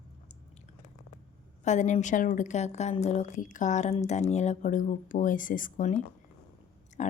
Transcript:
10 నిమిషాలు ఉడికాక అందులోకి కారం, ధనియాల పొడి, ఉప్పు వేసేసుకొని.